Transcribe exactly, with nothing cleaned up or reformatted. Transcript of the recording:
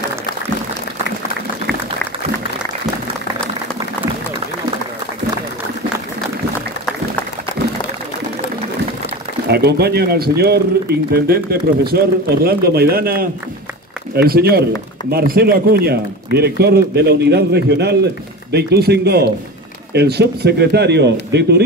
Acompañan al señor Intendente Profesor Orlando Maidana, el señor Marcelo Acuña, director de la Unidad Regional de Ituzaingó, el subsecretario de Turismo.